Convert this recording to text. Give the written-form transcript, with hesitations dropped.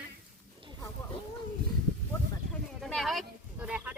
ผู้เขาก็โอ้ยกดบัตรให้แน่ ตัวใดเฮ้ยตัวใดเขา